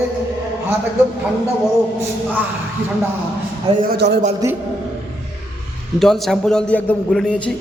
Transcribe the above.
হাত একদম ঠান্ডা বরফ, আহ কি ঠান্ডা। আর এই দেখো জলের বালতি, জল শ্যাম্পু জল দিয়ে একদম গুলে নিয়েছি।